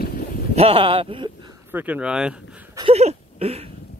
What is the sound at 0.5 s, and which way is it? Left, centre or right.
Speech, right.